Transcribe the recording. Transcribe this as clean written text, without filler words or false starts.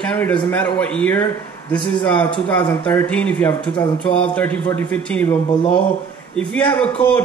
Camry, doesn't matter what year. This is 2013. If you have 2012, 13, 14, 15, even below. If you have a code,